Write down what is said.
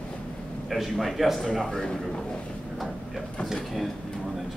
As you might guess, they're not very maneuverable. Yeah. Because I can't, you want that.